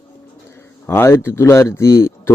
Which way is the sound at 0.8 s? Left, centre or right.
Left.